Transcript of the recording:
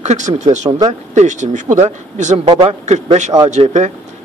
40 Smith Wesson'da değiştirmiş. Bu da bizim baba 45 ACP.